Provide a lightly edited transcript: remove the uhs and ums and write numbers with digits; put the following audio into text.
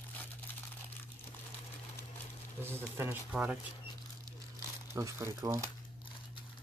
This is the finished product. Looks pretty cool.